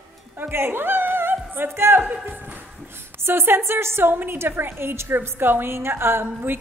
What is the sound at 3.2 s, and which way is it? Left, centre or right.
A woman's voice, right.